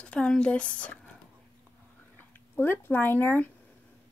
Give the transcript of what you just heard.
Found this lip liner.